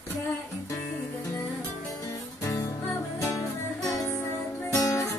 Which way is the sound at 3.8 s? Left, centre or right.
Left.